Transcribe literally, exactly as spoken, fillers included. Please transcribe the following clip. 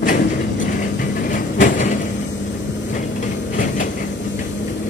(no speech)